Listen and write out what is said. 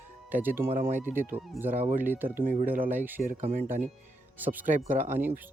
त्याची तुम्हाला माहिती देतो. जर आवडली तर तुम्ही व्हिडिओला like, share, comment आणि सबस्क्राईब करा आणि.